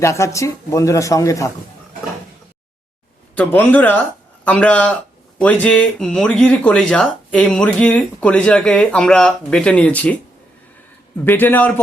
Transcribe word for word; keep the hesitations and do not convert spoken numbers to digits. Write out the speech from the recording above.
দেখাচ্ছি, বন্ধুরা সঙ্গে থাকুন। তো বন্ধুরা, আমরা ওই যে মুরগির কলিজা, এই মুরগির কলিজাকে আমরা বেটে নিয়েছি। বেটে নেওয়ার পর।